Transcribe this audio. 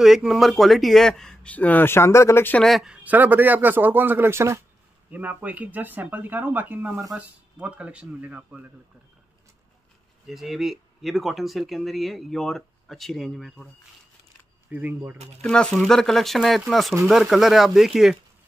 तो एक number quality है, शानदार कलेक्शन है। सर आप बताइए आपका और कौन सा कलेक्शन है? ये मैं आपको एक एक जस्ट सैंपल दिखा रहा हूँ, बाकी इनमें हमारे पास बहुत कलेक्शन मिलेगा आपको अलग अलग तरह का। जैसे ये भी कॉटन सिल्क के अंदर ही है, ये और अच्छी रेंज में है, थोड़ा वीविंग बॉर्डर वाला। इतना सुंदर कलेक्शन है, इतना सुंदर कलर है, आप देखिए।